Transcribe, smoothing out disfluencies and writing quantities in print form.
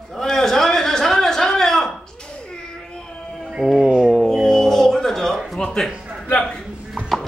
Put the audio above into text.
しゃがめよ、しゃがめよ、しゃがめよ、しゃがめよ。おお。おお、これだじゃん。止まって。ラック。